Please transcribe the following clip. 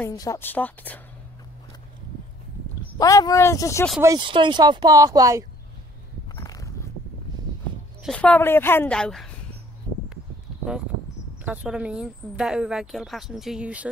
That stopped. Whatever it is, it's just way straight off Parkway. It's probably a Pendo. Look, that's what I mean. Very regular passenger usage.